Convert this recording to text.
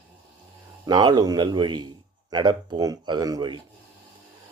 நாளும் நல்வழி, நடப்போம் அதன் வழி.